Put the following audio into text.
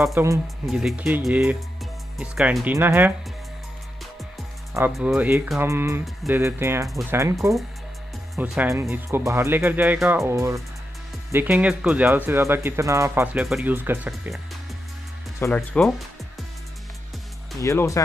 आता हूँ। ये देखिए, ये इसका एंटीना है। अब एक हम दे देते हैं हुसैन को। हुसैन इसको बाहर लेकर जाएगा और देखेंगे इसको ज़्यादा से ज़्यादा कितना फासले पर यूज़ कर सकते हैं। So let's go. ये लो हुसैन।